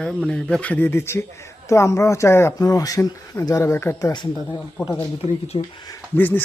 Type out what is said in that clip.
মানে ব্যবসা দিয়ে দিচ্ছি। তো আমরাও চাই আপনারাও আসেন, যারা বেকারত্ব আছেন তাদের অল্প টাকার ভিতরে কিছু বিজনেস।